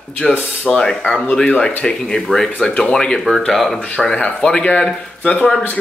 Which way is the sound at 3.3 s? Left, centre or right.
Centre.